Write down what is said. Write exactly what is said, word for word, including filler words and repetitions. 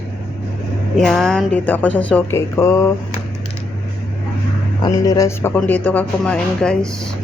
Yan, dito ako sa suki ko. Only rice pa kung dito ka kumain, guys.